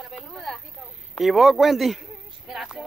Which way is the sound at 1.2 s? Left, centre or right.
Centre.